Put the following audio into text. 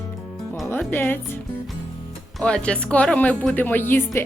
Молодець. Отже, скоро ми будемо їсти.